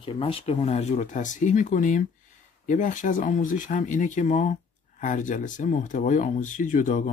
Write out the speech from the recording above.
که مشق هنرجو رو تصحیح می‌کنیم. یه بخش از آموزش هم اینه که ما هر جلسه محتوای آموزشی جداگانه.